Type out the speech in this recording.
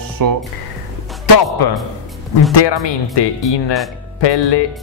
Top interamente in pelle.